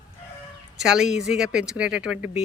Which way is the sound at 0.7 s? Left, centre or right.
Centre.